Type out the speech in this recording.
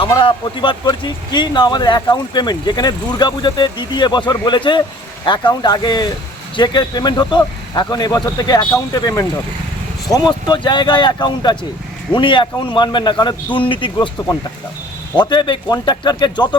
আমরা প্রতিবাদ করছি কি না আমাদের অ্যাকাউন্ট পেমেন্ট, যেখানে দুর্গাপুজোতে দিদি এবছর বলেছে অ্যাকাউন্ট আগে চেকের পেমেন্ট হতো, এখন এবছর থেকে অ্যাকাউন্টে পেমেন্ট হবে। সমস্ত জায়গায় অ্যাকাউন্ট আছে, উনি অ্যাকাউন্ট মানবেন না, কারণ দুর্নীতিগ্রস্ত কন্ট্রাক্টর। অতএব এই কন্ট্রাক্টরকে যত